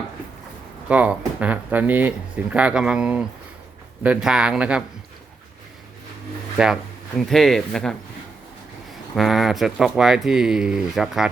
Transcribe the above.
ก็นะฮะตอนนี้สินค้ากำลัง เดินทางนะครับ จากกรุงเทพนะครับ มาสต็อกไว้ที่สาขา